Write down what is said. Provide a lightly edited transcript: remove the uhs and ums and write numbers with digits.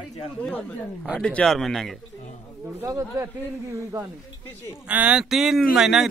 4.5 महीना के। 3 की हुई कहानी। 3 महीना।